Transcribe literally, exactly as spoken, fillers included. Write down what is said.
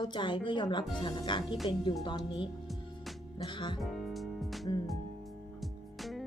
าใจเพื่อยอมรับสถานการณ์ที่เป็นอยู่ตอนนี้ นะคะ อืม